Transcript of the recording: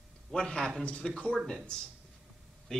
What happens to the coordinates? They